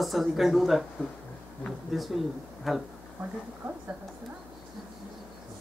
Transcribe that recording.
You can do that too. This will help. What is it called? Sahasra?